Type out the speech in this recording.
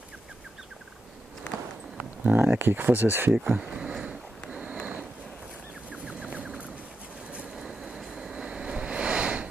Ah, é aqui que vocês ficam.